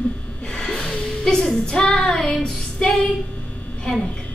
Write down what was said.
This is the time to stay panic.